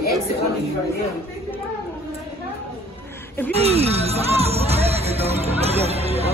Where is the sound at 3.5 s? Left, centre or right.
Right.